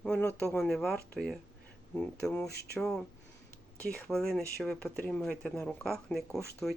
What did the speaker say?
Воно того не вартує, тому що ті хвилини, що ви потримаєте на руках, не коштують.